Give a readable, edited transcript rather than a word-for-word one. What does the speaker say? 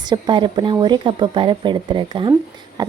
பருப்பு நான் 1 கப்பு பருப்பு எடுத்திருக்கேன். அது.